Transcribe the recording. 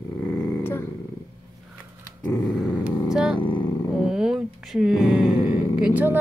자, 자, 옳지. 괜찮아.